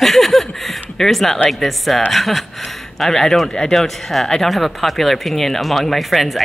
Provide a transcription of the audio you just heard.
There is not like this, I don't have a popular opinion among my friends.